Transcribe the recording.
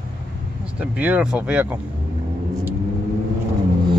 Just a beautiful vehicle.